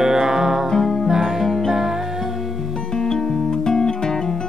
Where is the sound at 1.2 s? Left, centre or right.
Centre.